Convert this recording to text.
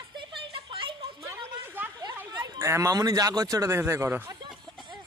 হ্যাঁ, মামুনি যা করছে ওটা দেখে দেখে করো।